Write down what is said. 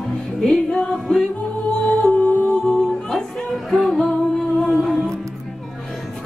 И я плыву по зеркалам.